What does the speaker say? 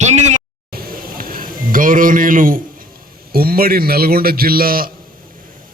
9. గౌరవనీయులు ఉమ్మడి నల్గొండ జిల్లా.